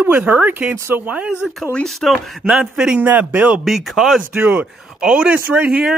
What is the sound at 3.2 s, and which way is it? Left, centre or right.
Speech, centre.